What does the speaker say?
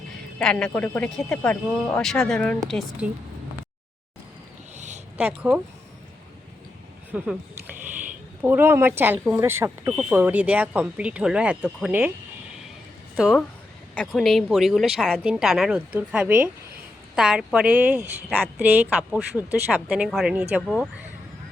রান্না করে করে খেতে পারবো, অসাধারণ টেস্টি। দেখো পুরো আমার চাল কুমড়ো সবটুকু বড়ি দেওয়া কমপ্লিট হলো এতক্ষণে। তো এখন এই বড়িগুলো সারাদিন টানা রোদ্দুর খাবে, তারপরে রাত্রে কাপড় শুদ্ধ সাবধানে ঘরে নিয়ে যাব।